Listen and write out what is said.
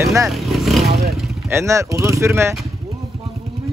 Enver. Enver uzun sürme.